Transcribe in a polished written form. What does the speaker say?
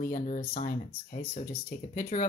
Under assignments. Okay, so just take a picture of